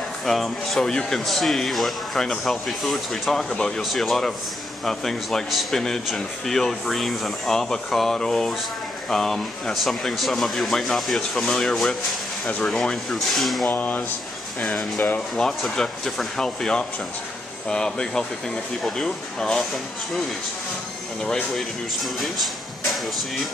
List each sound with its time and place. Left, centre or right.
0.2 s speech: centre
13.7 s speech: left
14.6 s speech: centre
21.2 s speech: centre
22.2 s a sound: centre